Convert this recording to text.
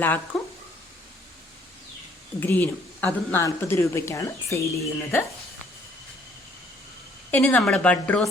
ബ്ലാക്കും ഗ്രീനും, അതും 40 രൂപയ്ക്കാണ് സെയിൽ ചെയ്യുന്നത്. ഇനി നമ്മുടെ ബഡ് റോസ്.